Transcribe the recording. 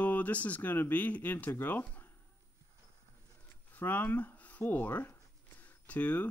So this is going to be integral from 4 to